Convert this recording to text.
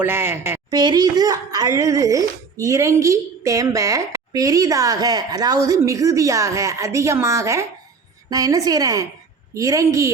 பெரிது அழுது இறங்கி தேம்ப, பெரிதாக அதாவது மிகுதியாக அதிகமாக நான் என்ன செய்கிறேன், இறங்கி.